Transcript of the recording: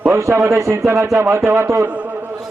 भविष्यामध्ये सिंचनाच्या माध्यमातून.